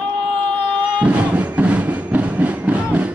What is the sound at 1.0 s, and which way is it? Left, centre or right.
Music, centre.